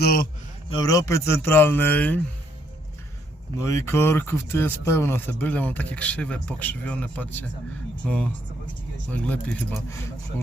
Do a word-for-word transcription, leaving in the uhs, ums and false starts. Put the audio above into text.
Do Europy Centralnej. No i korków tu jest pełno. Te bryle mam takie krzywe, pokrzywione, patrzcie. No, tak lepiej chyba.